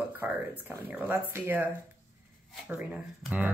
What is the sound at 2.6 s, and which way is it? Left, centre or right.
Speech, right.